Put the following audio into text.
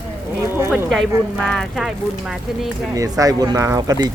มีผู้คนใจบุญมาใช่บุญมาที่นี่ก็ มีไส้บุญมาเฮาก็ดี